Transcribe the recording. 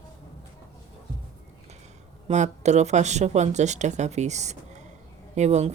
মাত্র 550 টাকা পিস। এবং